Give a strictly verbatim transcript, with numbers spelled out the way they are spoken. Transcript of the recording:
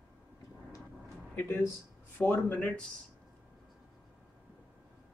It is four minutes.